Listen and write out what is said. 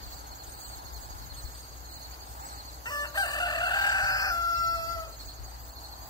(no speech)